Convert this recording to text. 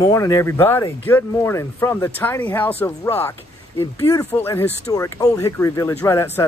Morning, everybody. Good morning from the tiny house of rock in beautiful and historic Old Hickory Village right outside